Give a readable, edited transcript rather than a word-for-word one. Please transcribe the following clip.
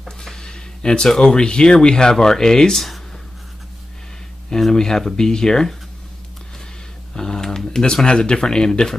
And so over here we have our A's, and then we have a B here. And this one has a different A and a different